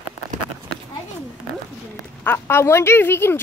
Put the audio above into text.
I didn't move again. I wonder if he can.